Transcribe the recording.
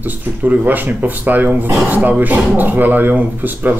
Te struktury właśnie powstają, powstały się, utrwalają, sprawdzają.